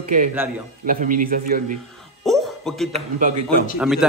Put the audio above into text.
¿Qué? Labio. La feminización, di. Poquito. Un poquito. A mitad.